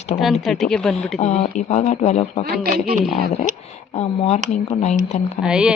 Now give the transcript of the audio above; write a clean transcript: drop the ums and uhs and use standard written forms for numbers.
10:30ಗೆ ಬಂದ್ಬಿಟ್ಟಿದ್ದೀವಿ. ಇವಾಗ 12 ಓ ಕ್ಲಾಕಿಗೆ check in ಆದರೆ ಮಾರ್ನಿಂಗು 9 ತನಕ.